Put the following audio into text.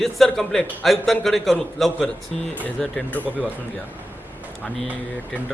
रीतसर कंप्लेंट आयुक्तांकडे करू लवकरच. तुम्ही ह्याचं टेंडर कॉपी वाचून घ्या आणि टेंडर.